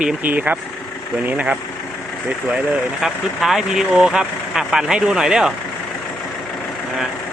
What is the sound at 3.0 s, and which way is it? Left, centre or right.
Speech, centre.